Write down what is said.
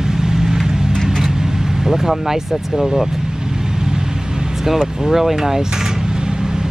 Look how nice that's going to look. It's going to look really nice.